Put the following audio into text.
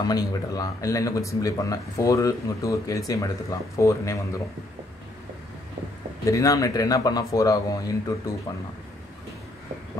நீங்கள் விட்டுடலாம். இல்லை இன்னும் கொஞ்சம் சிம்பிளை பண்ணால் 4 இங்கே 2 இருக்குது, எல்சிஎம் எடுத்துக்கலாம், 4னே வந்துடும். இந்த டினாமினேட்டர் என்ன பண்ணால் 4 ஆகும்? இன்ட்டு 2 பண்ணால்.